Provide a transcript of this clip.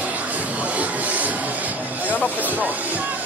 C'est quand même impressionnant.